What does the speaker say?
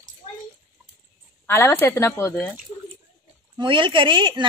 அளவை சேர்த்துனா போதும். முயல் கறி.